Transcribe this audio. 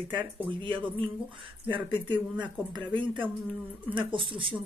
Hoy día domingo, de repente una compraventa, una construcción.